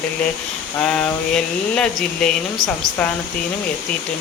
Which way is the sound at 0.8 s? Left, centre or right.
Centre.